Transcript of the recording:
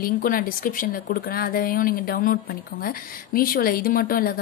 லிங்க்கும் நான் டிஸ்கிரிப்ஷனில் கொடுக்குறேன், அதையும் நீங்கள் டவுன்லோட் பண்ணிக்கோங்க. மீஷோவில் இது மட்டும் இல்லை.